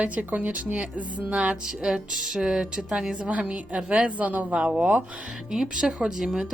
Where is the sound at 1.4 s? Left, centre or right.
Centre.